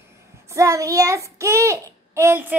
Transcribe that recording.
¿Sabías que el